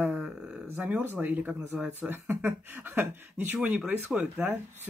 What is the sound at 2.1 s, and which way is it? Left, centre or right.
Speech, right.